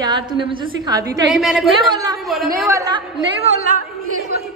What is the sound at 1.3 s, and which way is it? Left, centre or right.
Speech, centre.